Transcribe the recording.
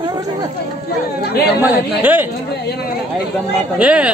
ಏ.